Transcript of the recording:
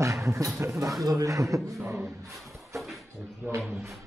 Weiß ich auch nicht.